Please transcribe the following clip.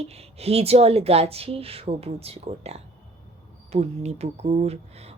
হিজল গাছে সবুজ গোটা। পুণ্যি পুকুর।